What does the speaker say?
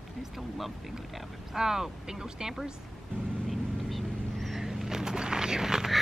I used to love Bingo Dabbers. Oh, Bingo Stampers?